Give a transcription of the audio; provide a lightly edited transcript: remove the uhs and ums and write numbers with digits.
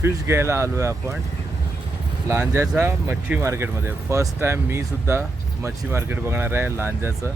Fish घ्यायला आलो आहे आपण लांजाच्या मच्छी मार्केटमध्ये. फर्स्ट टाइम मी सुद्धा मच्छी मार्केट बघणार आहे लांजाचं.